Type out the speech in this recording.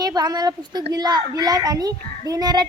आम्हाला पुस्तक दिला आणि देणाऱ्या.